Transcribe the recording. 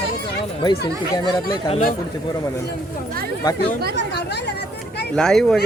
भाई, सेल्फी कॅमेऱ्यात नाही चालणार, पुढचे पोरं म्हणून. बाकी लाईव्ह.